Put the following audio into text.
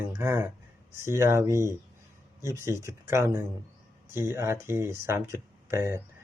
15 CRV 24.91 GRT 3.8.